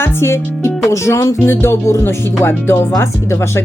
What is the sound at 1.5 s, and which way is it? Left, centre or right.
Speech, left.